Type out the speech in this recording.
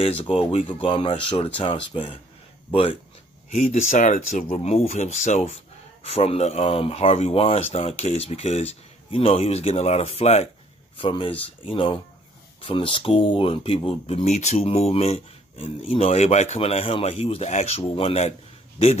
Days ago, a week ago, I'm not sure the time span, but he decided to remove himself from the Harvey Weinstein case because, you know, he was getting a lot of flack from his, you know, from the school and people, the Me Too movement, and, you know, everybody coming at him like he was the actual one that did.